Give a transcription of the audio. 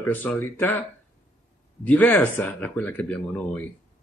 Personalità diversa da quella che abbiamo noi.